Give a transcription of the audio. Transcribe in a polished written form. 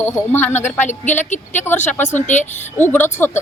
हो, महानगरपालिका गेल्या कित्येक वर्षापासून ते उघडच होतं.